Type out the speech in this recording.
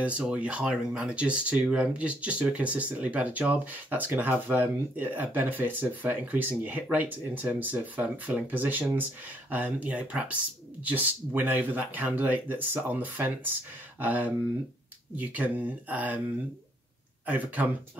Or your hiring managers to just do a consistently better job. That's going to have a benefit of increasing your hit rate in terms of filling positions. Perhaps just win over that candidate that's on the fence. You can overcome